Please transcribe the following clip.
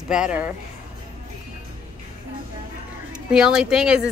Better. The only thing is